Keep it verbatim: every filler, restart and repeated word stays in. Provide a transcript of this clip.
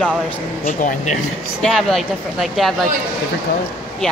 Dollars. We're going there next. They have like different, like they have like different colors? Yeah.